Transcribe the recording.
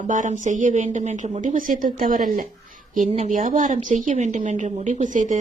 வியாபாரம் செய்ய வேண்டும் என்று முடிவு செய்தது தவறல்ல. என்ன வியாபாரம் செய்ய வேண்டும் என்று முடிவு செய்தது.